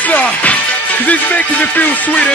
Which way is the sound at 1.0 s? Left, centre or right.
Left.